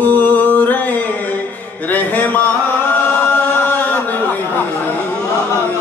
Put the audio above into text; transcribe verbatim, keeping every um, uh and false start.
Rahman.